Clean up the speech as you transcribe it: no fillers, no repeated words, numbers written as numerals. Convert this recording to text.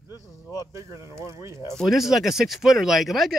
This is a lot bigger than the one we have. Well, this is like a 6-footer. Like, if I